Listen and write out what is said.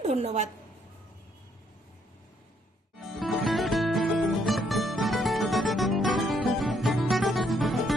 ধন্যবাদ।